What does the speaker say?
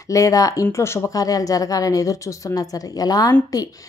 లేదా ఇంట్లో శుభకార్యాలు జరగాలని ఎదురు చూస్తున్నా సరే, ఎలాంటి